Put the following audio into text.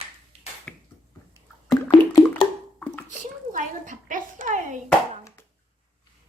친구가 이거 다 뺐어요, 이거랑.